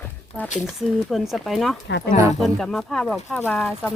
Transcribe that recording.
ว่าเป็นซื้อเพิ่นซะไปเนาะ ค่ะ เพราะว่าเพิ่นก็มาพาเว้าพาว่าซ้ำ